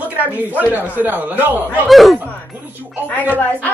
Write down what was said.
Looking at me funny. Sit down, sit down. Let's talk. No, What did you open? I ain't gonna lie, it's